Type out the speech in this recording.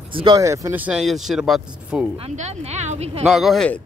Just go ahead, finish saying your shit about the food. I'm done now because... No, go ahead.